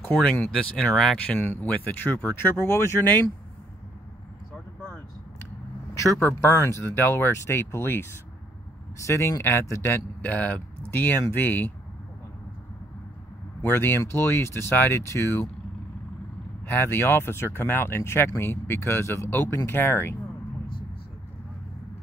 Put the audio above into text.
Recording this interaction with the trooper. Trooper, what was your name? Sergeant Burns. Trooper Burns of the Delaware State Police, sitting at the DMV where the employees decided to have the officer come out and check me because of open carry.